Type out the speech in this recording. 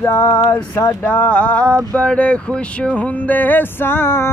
ساڈا، بڑے خوش ہوندے ساں۔